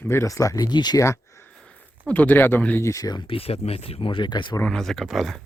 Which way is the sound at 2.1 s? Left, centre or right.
Left.